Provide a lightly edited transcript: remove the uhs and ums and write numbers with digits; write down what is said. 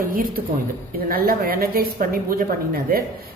ஈர்த்துக்கும். இது நல்லா எனர்ஜைஸ் பண்ணி பூஜை பண்ணினது.